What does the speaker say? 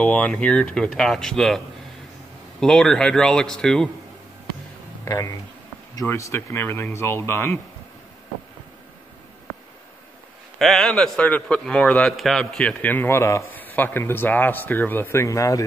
Go on here to attach the loader hydraulics to, and joystick and everything's all done. And I started putting more of that cab kit in. What a fucking disaster of the thing that